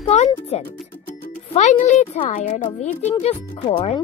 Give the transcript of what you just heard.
Content. Finally tired of eating just corn,